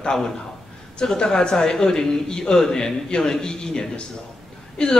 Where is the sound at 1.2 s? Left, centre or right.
Left.